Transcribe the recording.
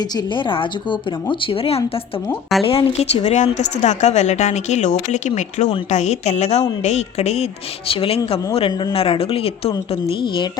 జిల్లే రాజగోపురము చివరి అంతస్తుము. ఆలయానికి చివరి అంతస్తు దాకా వెళ్ళడానికి లోపలికి మెట్లు ఉంటాయి. తెల్లగా ఉండే ఇక్కడి శివలింగము 2.5 అడుగులు ఎత్తు ఉంటుంది. ఏటా.